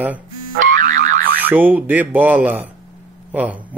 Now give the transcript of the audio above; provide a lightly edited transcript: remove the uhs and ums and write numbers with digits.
Show de bola. Ó.